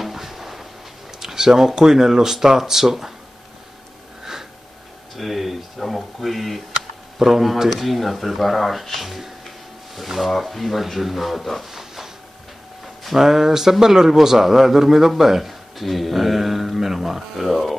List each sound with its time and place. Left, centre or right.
0.0 s a sound: centre
1.2 s a man's voice: centre
5.1 s a man's voice: centre
11.7 s a sound: centre
13.0 s a man's voice: centre
17.5 s speech: centre